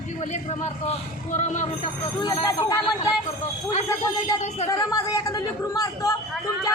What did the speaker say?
लेकरं मारतो, पोरं मारून टाकतो. तू एकदा तू काय म्हणताय? पोलिस कोण? सर, माझं एखादं लेकरू मारतो तुमच्या.